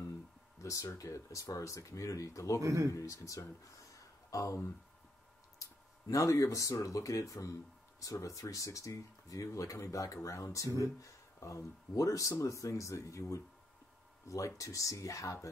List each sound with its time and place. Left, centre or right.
0.6 s a sound: left
0.9 s speech: left
2.6 s speech: right
2.9 s speech: left
5.6 s speech: left